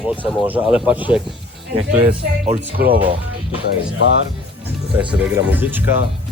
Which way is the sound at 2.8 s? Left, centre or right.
Right.